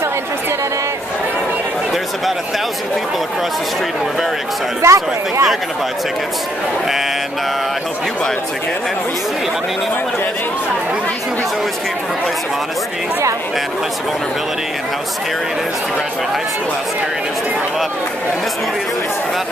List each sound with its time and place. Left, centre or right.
4.8 s speech: right